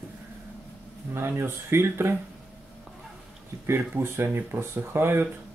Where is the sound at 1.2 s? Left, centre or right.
Right.